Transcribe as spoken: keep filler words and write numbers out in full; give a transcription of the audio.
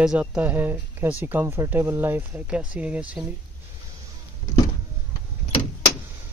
जाता है, कैसी कंफर्टेबल लाइफ है, कैसी है कैसी नहीं।